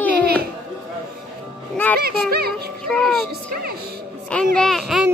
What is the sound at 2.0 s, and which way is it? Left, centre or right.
A child's voice, right.